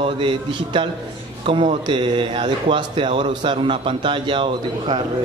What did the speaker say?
De digital, ¿cómo te adecuaste ahora a usar una pantalla o dibujar?